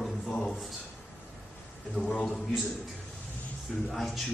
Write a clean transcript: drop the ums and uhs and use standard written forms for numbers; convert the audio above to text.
Involved in the world of music through iTunes.